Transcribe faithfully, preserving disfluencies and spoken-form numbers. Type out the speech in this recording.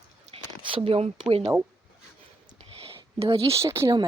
Sobie on płynął dwadzieścia kilometrów.